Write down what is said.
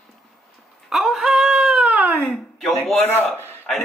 Oh, hi! Yo, what up?